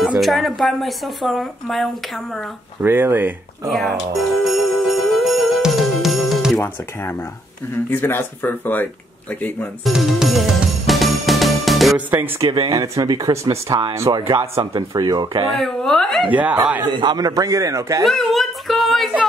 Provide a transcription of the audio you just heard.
I'm trying to buy myself my own camera. Really? Yeah. Oh. He wants a camera. Mm-hmm. He's been asking for it for like 8 months. It was Thanksgiving and it's gonna be Christmas time, so I got something for you, okay? Wait, what? Yeah. All right, I'm gonna bring it in, okay? Wait, what's going